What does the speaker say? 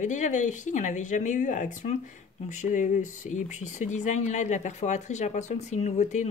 J'avais déjà vérifié, il n'y en avait jamais eu à Action. Donc et puis ce design là de la perforatrice, j'ai l'impression que c'est une nouveauté.